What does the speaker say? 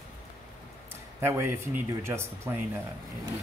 That way, if you need to adjust the plane, you